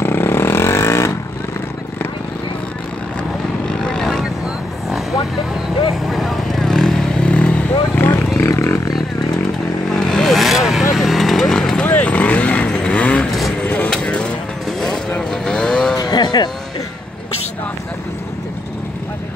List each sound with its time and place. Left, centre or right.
0.0 s vehicle: left
3.6 s vehicle: centre
6.0 s vehicle: centre; by 8.3 s left
8.4 s a sound: left
9.9 s vehicle: centre
16.0 s music: left